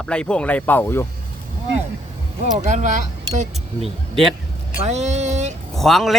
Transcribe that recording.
ไล่พ่วงไล่เป่าอยู่ โอ้ย เว้ากันว่าไป นี่เด็ด ไป ของ